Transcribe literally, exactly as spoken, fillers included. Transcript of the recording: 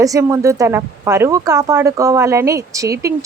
తులసి ముందు తన పరువు కాపాడుకోవాలని చీటింగ్.